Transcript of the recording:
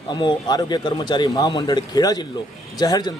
અમો આરોગ્ય કર્મચારી મહામંડળ ખેડા જિલ્લો જાહેર જનતા.